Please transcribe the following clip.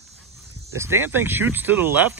This damn thing shoots to the left.